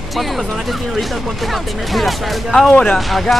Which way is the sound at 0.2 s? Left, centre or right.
Centre.